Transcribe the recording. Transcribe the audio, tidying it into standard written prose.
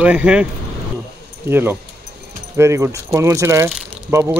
रहे हैं, ये लो, वेरी गुड। कौन कौन से लाए बाबू को?